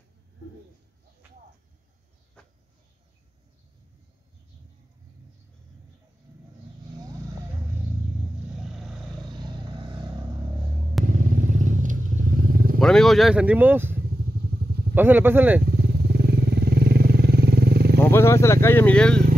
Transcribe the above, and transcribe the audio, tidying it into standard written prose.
Bueno, amigos, ya descendimos. Pásale, pásale. Como pueden ver, esta es la calle Miguel.